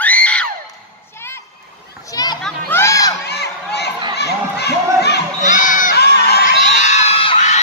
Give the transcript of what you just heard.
Last 40 seconds.